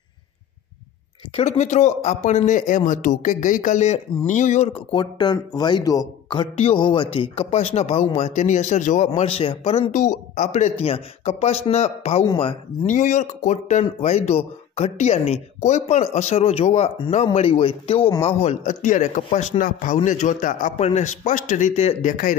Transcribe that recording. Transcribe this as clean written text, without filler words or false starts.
ખેડૂત મિત્રો, આપણને એમ હતું કે ગઈકાલે New York cotton વાયદો ઘટ્યો હોવાથી કપાસના ભાવમાં તેની અસર જોવા મળશે, પરંતુ આપણે ત્યાં કપાસના ભાવમાં New York cotton વાયદો ઘટ્યાની કોઈ પણ અસરો જોવા ન મળી હોય તેવો માહોલ અત્યારે કપાસના ભાવને જોતા આપણને સ્પષ્ટ રીતે દેખાઈ.